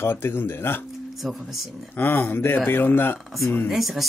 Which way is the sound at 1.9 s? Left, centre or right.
Left.